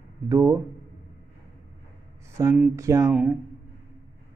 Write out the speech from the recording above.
दो संख्याओं।